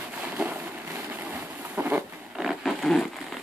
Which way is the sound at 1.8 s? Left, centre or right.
Right.